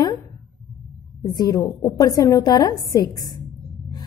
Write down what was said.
0, ऊपर से हमने उतारा 6।